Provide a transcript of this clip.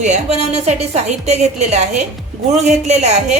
बनवण्यासाठी साहित्य घेतलेलं आहे, गूळ घेतलेला आहे.